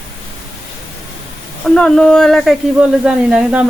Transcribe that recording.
অন্য অন্য এলাকায় কি বলে জানি না, কিন্তু আমরা।